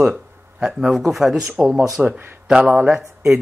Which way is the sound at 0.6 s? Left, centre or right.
Centre.